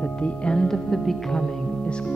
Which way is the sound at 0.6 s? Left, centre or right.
Centre.